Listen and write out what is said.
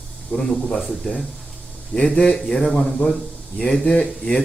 놓고 봤을 때 얘 대 얘라고 하는 건 얘 대 얘.